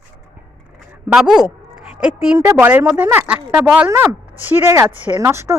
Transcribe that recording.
বাবু, এই তিনটে বলের মধ্যে না একটা বল না ছিঁড়ে গেছে, নষ্ট।